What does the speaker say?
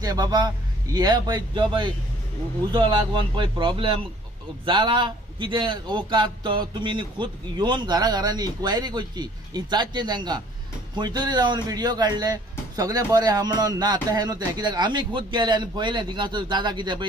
बाबा हे पळय जो पळय उजो लागून पळय प्रॉब्लेम जाला कितें ओकात तो तुमी न्ही खूद येवन घरा घरांनी इन्क्वायरी करची, विचारचें तांकां. खंय तरी रावन व्हिडियो काडले सगळे बरें आहा म्हणून ना तशें न्हू तें, कित्याक आमी खूद गेले आनी पळयलें थिंगासर जाता कितें पळय.